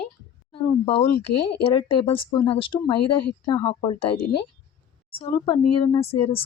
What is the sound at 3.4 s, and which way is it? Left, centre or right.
Speech, centre.